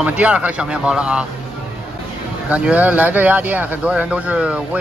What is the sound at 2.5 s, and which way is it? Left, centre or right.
Speech, centre.